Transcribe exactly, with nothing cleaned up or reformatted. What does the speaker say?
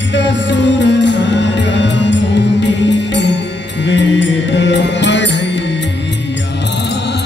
सुर नर मुनि वेद पढ़ैया।